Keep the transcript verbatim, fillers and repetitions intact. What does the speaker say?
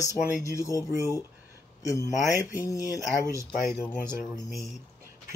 Want to do the cold brew, in my opinion, I would just buy the ones that are already made.